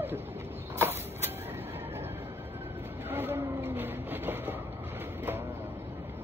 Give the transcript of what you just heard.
Mga ganun.